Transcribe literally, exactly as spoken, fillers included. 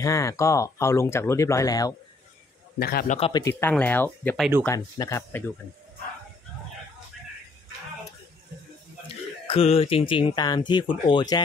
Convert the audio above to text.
ห้า ก็เอาลงจากรถเรียบร้อยแล้ว นะครับ แล้วก็ไปติดตั้งแล้ว เดี๋ยวไปดูกันนะครับ ไปดูกัน คือจริงๆตามที่คุณโอแจ้ง